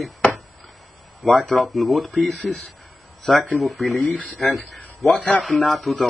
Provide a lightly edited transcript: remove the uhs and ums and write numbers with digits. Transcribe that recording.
White rotten wood pieces. Second would be leaves. And what happened now to the